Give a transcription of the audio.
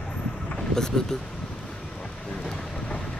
不是不是不是。